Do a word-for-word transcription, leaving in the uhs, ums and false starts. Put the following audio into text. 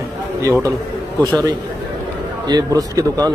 ये hotel koshari, ये broast की दुकान।